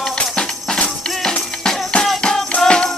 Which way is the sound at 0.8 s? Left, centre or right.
Left.